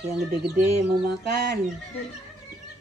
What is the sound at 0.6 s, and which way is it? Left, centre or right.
Bird, right.